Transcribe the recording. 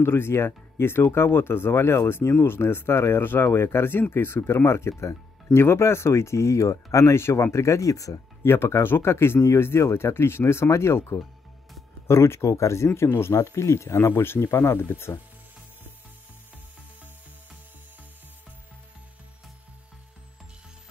Друзья, если у кого-то завалялась ненужная старая ржавая корзинка из супермаркета, не выбрасывайте ее, она еще вам пригодится. Я покажу, как из нее сделать отличную самоделку. Ручку у корзинки нужно отпилить, она больше не понадобится.